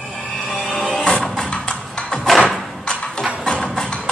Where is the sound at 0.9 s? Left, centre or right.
Centre.